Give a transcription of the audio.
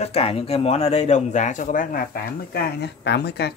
Tất cả những cái món ở đây đồng giá cho các bác là 80k nhé, 80k.